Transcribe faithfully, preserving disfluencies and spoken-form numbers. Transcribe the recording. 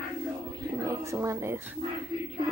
He makes money.